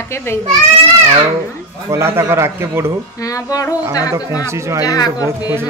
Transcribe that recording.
ଦେଇ ଦଉଛୁ। ଆଉ କଲା ତାକର ଆଗକେ ବଢୁ। ହଁ, ବଢୁ। ଆମେ ତ ପହଞ୍ଚିଛୁ ଆଜି, ଗୋଟେ ବହୁତ ଖୁସି।